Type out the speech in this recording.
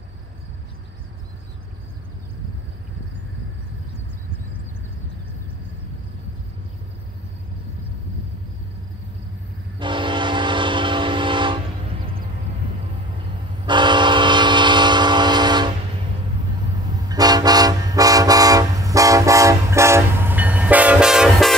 (no speech)